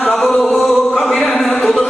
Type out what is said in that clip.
ഖബറുഹു ഖബറൻ.